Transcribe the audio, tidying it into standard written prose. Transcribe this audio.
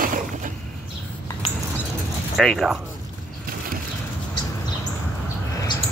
There you go.